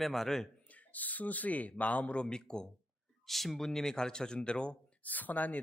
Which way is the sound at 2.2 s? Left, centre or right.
Left.